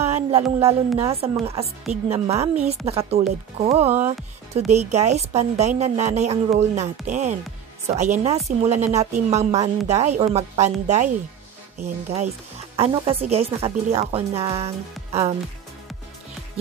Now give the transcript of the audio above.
Lalong-lalo na sa mga astig na mamis na katulad ko. Today guys, panday na nanay ang role natin. So ayan na, simulan na natin mamanday or magpanday. Ayan guys. Ano kasi guys, nakabili ako ng